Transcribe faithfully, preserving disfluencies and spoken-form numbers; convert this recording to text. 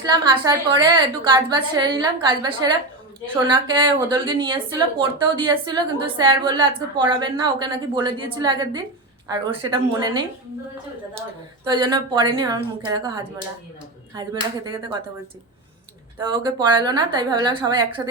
আসলাম, আসার পরে একটু কাজ বাজ সেরে নিলাম। কাজ বাজ সেরে সোনাকে হোদলকে নিয়ে এসেছিলো, পড়তেও দিয়ে এসেছিলো, কিন্তু স্যার বললো আজকে পড়াবেন না, ওকে নাকি বলে দিয়েছিল আগের দিন, আর ওর সেটা মনে নেই, তো ওই জন্য পড়েনি। আমার মুখে দেখো হাজমোলা, হাজমোলা খেতে খেতে কথা বলছি। তো ওকে পড়ালো না, তাই ভাবলাম সবাই একসাথে।